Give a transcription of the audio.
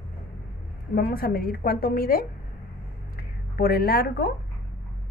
Vamos a medir cuánto mide por el largo.